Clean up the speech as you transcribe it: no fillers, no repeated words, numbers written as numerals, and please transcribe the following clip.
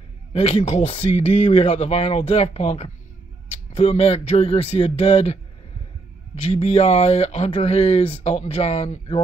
Nat King Cole CD. We got the vinyl, Daft Punk, Fleetwood Mac, Jerry Garcia, Dead, GBI, Hunter Hayes, Elton John, Your